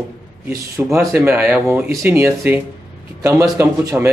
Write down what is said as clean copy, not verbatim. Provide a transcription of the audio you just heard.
ये सुबह से मैं आया हुआ हूँ इसी नीयत से कि कम अज़ कम कुछ हमें।